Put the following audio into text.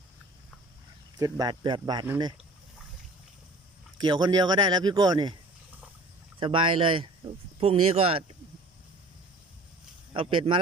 7 บาท 8 บาทนึงเนี่ย เกี่ยวคนเดียวก็ได้แล้วพี่โก้นี่ สบายเลย พรุ่งนี้ก็ เอาเป็ดมา